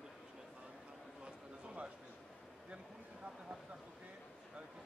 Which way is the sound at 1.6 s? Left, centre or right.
Right.